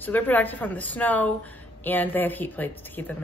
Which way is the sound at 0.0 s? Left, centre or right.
Centre.